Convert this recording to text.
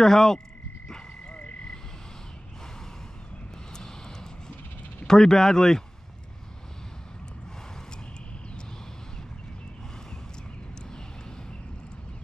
Your help. Pretty badly.